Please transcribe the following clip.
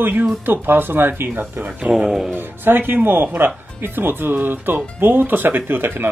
を言うとパーソナリティになったような気が。最近もほら、いつもずっとぼーっと喋ってるだけなん。